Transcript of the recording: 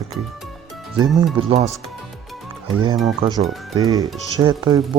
Такий: "Займи, будь ласка". А я йому кажу: "Ти ще той.